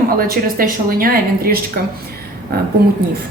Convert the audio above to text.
Але через те, що линяє, він трішечки помутнів.